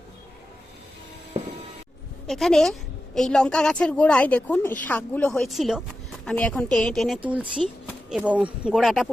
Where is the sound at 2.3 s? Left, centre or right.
Centre.